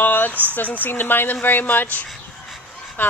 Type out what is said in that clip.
Dogs doesn't seem to mind them very much.